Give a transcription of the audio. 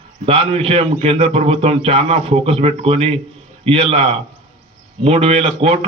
దాని విషయం కేంద్ర ప్రభుత్వం చాలా ఫోకస్ పెట్టుకొని ఇలా 3,000 కోట్లు.